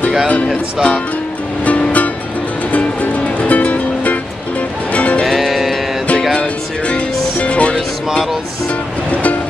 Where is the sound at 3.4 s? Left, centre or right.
Left.